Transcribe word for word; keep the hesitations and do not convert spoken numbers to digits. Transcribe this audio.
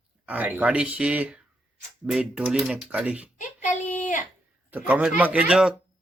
આ કાળી છે, બે ઢોલી ને કાળી. તો કમેન્ટમાં કહેજો.